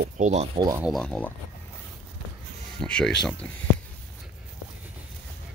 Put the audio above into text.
Hold on, hold on, hold on, hold on. I'll show you something.